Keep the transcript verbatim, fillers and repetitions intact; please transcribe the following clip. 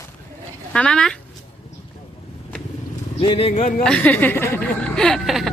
มามามา นี่นี่เงินเงิน.